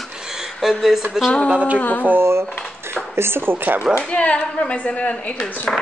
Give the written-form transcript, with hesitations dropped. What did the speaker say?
And there's that she had another drink before. Is this a cool camera? Yeah, I haven't brought my Zen in ages.